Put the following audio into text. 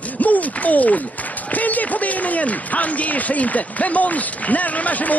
Mot mål! Pelle på benen igen! Han ger sig inte, men Måns närmar sig mål.